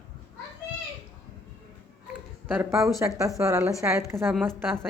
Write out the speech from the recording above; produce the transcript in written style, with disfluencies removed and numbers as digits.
तर पाहू शकता स्वराला शाळेत कसा मस्त असा.